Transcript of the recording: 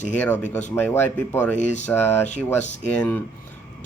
Hero because my wife before is she was in